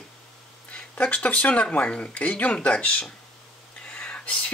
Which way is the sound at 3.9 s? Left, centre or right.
Left.